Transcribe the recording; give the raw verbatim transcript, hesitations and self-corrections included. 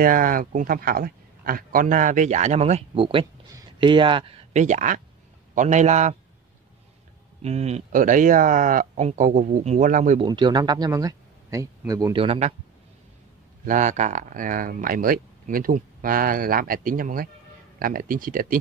À, cùng tham khảo thôi. À còn à, về giá nha mọi người, Vũ quên. Thì à, về giá con này là um, ở đây à, ông cầu của Vũ mua là mười bốn triệu năm trăm nha mọi người. Đấy, mười bốn triệu năm trăm là cả à, máy mới nguyên thùng và làm ét nha mọi người, làm ét xịt ét.